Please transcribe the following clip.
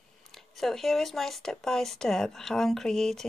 So here is my step-by-step how I'm creating.